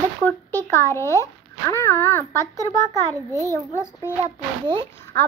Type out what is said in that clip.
குட்டி காரு, ஆனால் 10 ரூபா கார் இது. எவ்வளோ ஸ்பீடாக போகுது.